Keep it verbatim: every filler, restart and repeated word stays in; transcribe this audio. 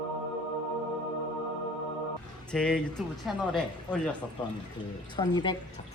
제 유튜브 채널에 올렸었던 그 천이백.